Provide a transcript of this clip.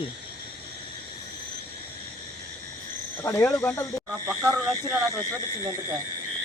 అక్కడ 7 గంటలు. పక్క రోజు వచ్చి నాకు రెస్పెక్ట్ ఇచ్చింది అంటే.